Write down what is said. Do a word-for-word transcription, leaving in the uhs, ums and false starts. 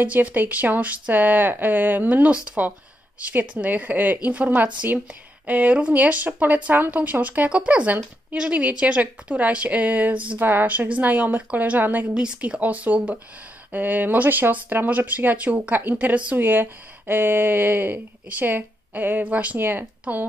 W tej książce mnóstwo świetnych informacji. Również polecam tą książkę jako prezent. Jeżeli wiecie, że któraś z Waszych znajomych, koleżanek, bliskich osób, może siostra, może przyjaciółka interesuje się właśnie tą